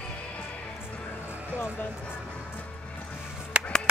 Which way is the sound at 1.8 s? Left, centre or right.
Left.